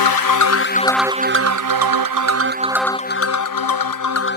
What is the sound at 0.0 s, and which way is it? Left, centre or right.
Music, left.